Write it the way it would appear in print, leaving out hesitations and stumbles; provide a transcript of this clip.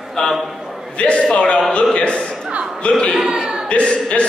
This photo, Lukey, this